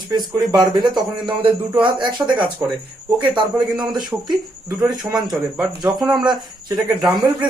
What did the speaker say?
Press করি বারবেলে, তখন কিন্তু আমাদের দুটো হাত একসাথে কাজ করে। ওকে, তারপরে কিন্তু আমাদের শক্তি দুটোরই সমান চলে। বাট যখন আমরা সেটাকে ডাম্বেল প্রেস